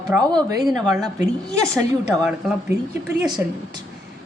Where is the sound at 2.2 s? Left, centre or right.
Centre.